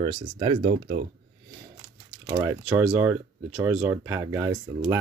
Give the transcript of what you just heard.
Versus. That is dope though. All right, Charizard, the Charizard pack, guys. The last.